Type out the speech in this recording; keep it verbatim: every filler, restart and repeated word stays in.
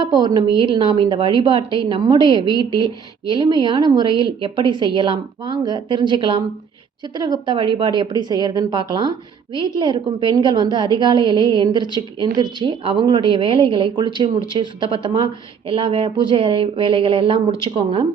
பௌர்ணமியில் நாம் இந்த வழிபாட்டை நம்முடைய வீட்டில் எளிமையான முறையில் எப்படி செய்யலாம், வாங்க தெரிஞ்சுக்கலாம். சித்திரகுப்த வழிபாடு எப்படி செய்யறதுன்னு பார்க்கலாம். வீட்டில் இருக்கும் பெண்கள் வந்து அதிகாலையிலேயே எந்திரிச்சு எந்திரிச்சு அவங்களுடைய வேலைகளை குளித்து முடித்து சுத்தபத்தமாக எல்லா வே பூஜை அறை வேலைகளை எல்லாம் முடிச்சுக்கோங்க.